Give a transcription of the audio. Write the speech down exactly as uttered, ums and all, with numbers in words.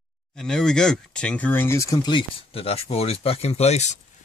And there we go, tinkering is complete. The dashboard is back in place.